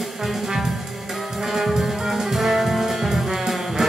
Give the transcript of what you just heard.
(no speech)